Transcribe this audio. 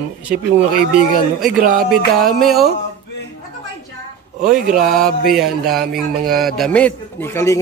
Isipin mo mga kaibigan, no? Ay, grabe dami, oh. Oy, grabe, ang daming mga damit ni Kalinga.